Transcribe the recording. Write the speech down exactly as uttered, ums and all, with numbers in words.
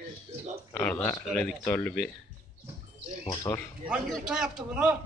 Orada redüktörlü bir motor. Hangi usta yaptı bunu?